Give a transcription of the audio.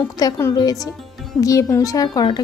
মুক্ত এখন রয়েছি, গিয়ে পৌঁছে আর করাটা।